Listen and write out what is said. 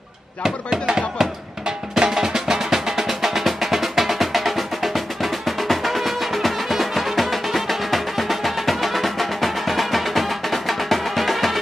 जाफर पाहिजे ना, जाफर.